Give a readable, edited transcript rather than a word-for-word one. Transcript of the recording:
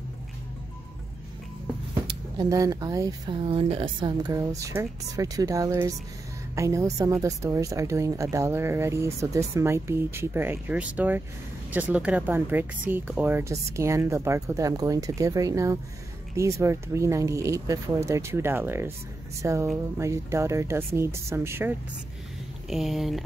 And then I found some girls' shirts for $2. I know some of the stores are doing $1 already, so this might be cheaper at your store. Just look it up on BrickSeek or just scan the barcode that I'm going to give right now. These were $3.98 before, they're $2. So my daughter does need some shirts, and